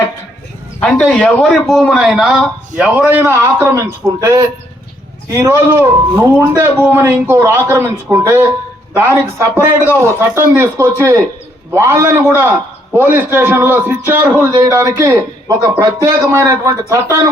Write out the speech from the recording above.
అంటే ఎవరి భూమినైనా ఎవరైనా ఆక్రమించుకుంటే, ఈరోజు నువ్వు ఉండే భూమిని ఇంకోరు ఆక్రమించుకుంటే దానికి సపరేట్ గా ఓ చట్టం తీసుకొచ్చి వాళ్ళని కూడా పోలీస్ స్టేషన్ లో శిక్షార్హులు చేయడానికి ఒక ప్రత్యేకమైనటువంటి చట్టాన్ని.